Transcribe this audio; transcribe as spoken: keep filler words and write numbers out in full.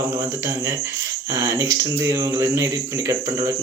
அவங்க வந்துட்டாங்க. நெக்ஸ்ட் வந்து இவங்களை இன்னும் எடிட் பண்ணி கட் பண்ணுற அளவுக்கு.